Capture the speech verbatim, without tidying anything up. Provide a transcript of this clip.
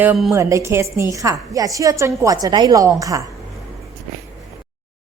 ดิมเหมือนในเคสนี้ค่ะ อย่าเชื่อจนกว่าจะได้ลองค่ะ